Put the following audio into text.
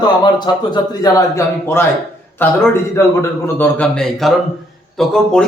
তো আমার ছাত্রছাত্রী যারা আজকে আমি পড়াই তাদেরও ডিজিটাল বোর্ডের কোনো দরকার নেই, কারণ তোকেও।